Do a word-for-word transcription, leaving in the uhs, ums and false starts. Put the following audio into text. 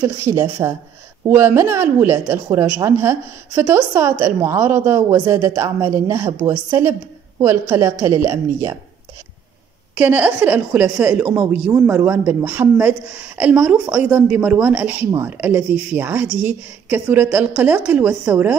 في الخلافة، ومنع الولاة الخراج عنها، فتوسعت المعارضة وزادت أعمال النهب والسلب والقلاقل الأمنية. كان آخر الخلفاء الأمويون مروان بن محمد، المعروف أيضا بمروان الحمار، الذي في عهده كثرت القلاقل والثورات.